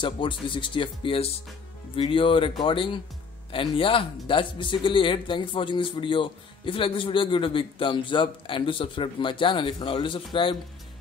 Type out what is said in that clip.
Supports the 60 FPS video recording. And yeah, that's basically it. Thank you for watching this video. If you like this video, give it a big thumbs up and do subscribe to my channel if you're not already subscribed.